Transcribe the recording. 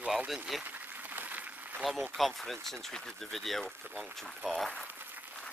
Well, didn't you? A lot more confident since we did the video up at Longton Park.